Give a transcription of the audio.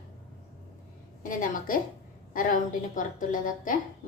ഇനി നമുക്ക് റൗണ്ടിന് പുറത്തുള്ളതൊക്കെ.